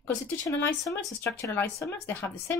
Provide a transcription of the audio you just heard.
Constitutional isomers, structural isomers, they have the same